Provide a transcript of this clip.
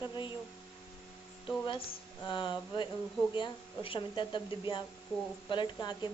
कर रही हो। तो बस हो गया। और शमिता तब दिव्या को पलट कर आके।